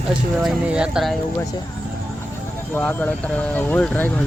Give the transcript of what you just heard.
અશ્વિભાઈની યાત્રા એ ઊભા છે. તો આગળ અત્યારે હોલ્ટ રાખ્યો.